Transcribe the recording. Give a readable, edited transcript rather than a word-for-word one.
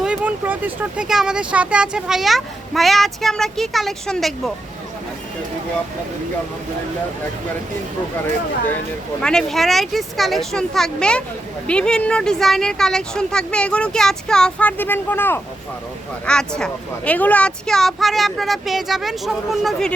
দুই বোন cloth store থেকে আমাদের সাথে আছে ভাইয়া। ভাইয়া, আজকে আমরা কি কালেকশন দেখব? আজকে দিব আপনাদেরকে আলহামদুলিল্লাহ একবারে তিন প্রকারের ডিজাইনের। মানে ভ্যারাইটিস কালেকশন থাকবে, বিভিন্ন ডিজাইনের কালেকশন থাকবে। এগুলো কি আজকে অফার দিবেন কোনো? Offer, offer. আচ্ছা, এগুলো আজকে অফারে আপনারা পেয়ে যাবেন। সম্পূর্ণ ভিডিও।